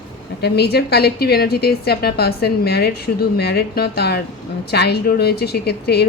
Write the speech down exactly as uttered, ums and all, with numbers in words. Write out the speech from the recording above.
একটা major collective এনার্জিতে এসছে আপনার পার্সন ম্যারেড, শুধু ম্যারেড নয়, তার চাইল্ডও রয়েছে। সেক্ষেত্রে এর।